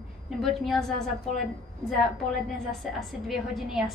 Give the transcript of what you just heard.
Neboť měl za poledne zase asi 2 hodiny jasno.